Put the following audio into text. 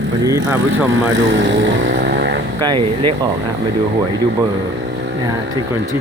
วันนี้พาผู้ชมมาดู ใกล้เลขออกฮะมาดูหวยดูเบอร์นะฮะที่คนที่